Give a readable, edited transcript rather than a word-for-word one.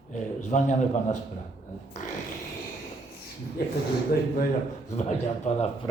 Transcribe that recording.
Zwalniamy pana z pracy. Jak to ktoś powiedział, zwalniam pana.